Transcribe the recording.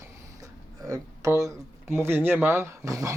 Mówię niemal, bo